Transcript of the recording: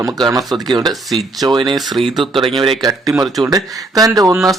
നമുക്ക് കാണാൻ സാധിക്കുന്നുണ്ട്. സിജോയിനെ, ശ്രീതു തുടങ്ങിയവരെ അട്ടിമറിച്ചുകൊണ്ട് തന്റെ ഒന്നാം